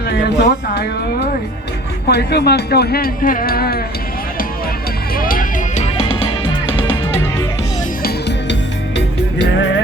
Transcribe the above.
โสตายเอ้ย ข่อยก็มักเจ้าแห้งแท้ เย้